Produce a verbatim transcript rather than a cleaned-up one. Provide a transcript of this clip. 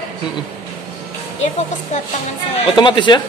Mm-mm. Dia fokus ke tangan saya. Otomatis ya?